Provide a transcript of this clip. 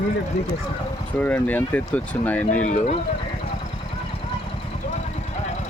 చూడండి ఎంత ఎత్తు వచ్చున్నాయి నీళ్ళు.